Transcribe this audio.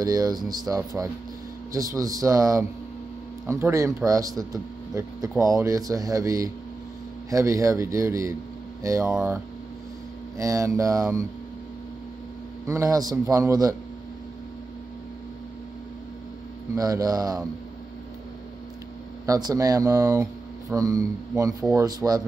Videos and stuff. I just was, I'm pretty impressed at the quality. It's a heavy, heavy, heavy duty AR, and I'm gonna have some fun with it. But got some ammo from One Force Weapons.